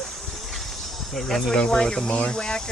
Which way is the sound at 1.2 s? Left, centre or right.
Centre.